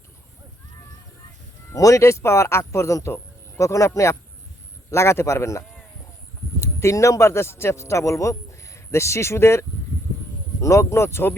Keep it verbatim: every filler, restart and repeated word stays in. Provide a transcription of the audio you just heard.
Monetize পাওয়ার আগ পর্যন্ত কখনো আপনি লাগাতে পারবেন না। তিন নম্বর যে স্টেপসটা বলবো, যে শিশুদের নগ্ন ছবি।